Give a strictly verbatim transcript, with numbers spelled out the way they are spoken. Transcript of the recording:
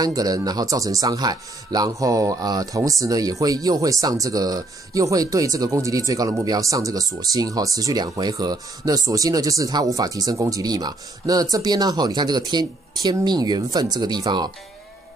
个人，然后造成伤害，然后呃，同时呢也会又会上这个，又会对这个攻击力最高的目标上这个锁心哈，持续两回合。那锁心呢，就是它无法提升攻击力嘛。那这边呢哈，你看这个天天命缘分这个地方哦。